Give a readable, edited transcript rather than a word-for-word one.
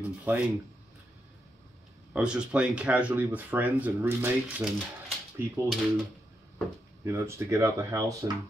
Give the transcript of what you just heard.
Even playing. I was just playing casually with friends and roommates and people who, you know, just to get out the house and